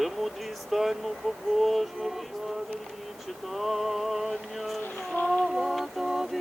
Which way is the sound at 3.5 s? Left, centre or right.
Centre.